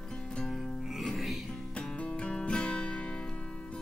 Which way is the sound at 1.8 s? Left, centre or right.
Left.